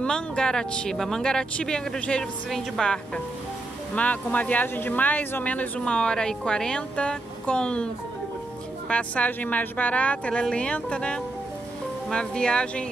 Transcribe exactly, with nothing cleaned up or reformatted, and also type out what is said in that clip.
Mangaratiba. Mangaratiba e Angra dos Reis você vem de barca, uma, com uma viagem de mais ou menos uma hora e quarenta, com passagem mais barata, ela é lenta, né? Uma viagem.